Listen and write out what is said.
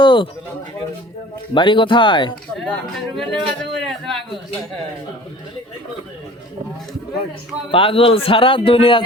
বাড়ি কোথায়? পাগল ছাড়া দুনিয়া।